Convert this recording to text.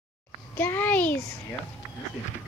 Guys. Yeah.